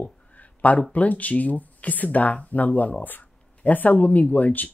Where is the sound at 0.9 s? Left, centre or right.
Left.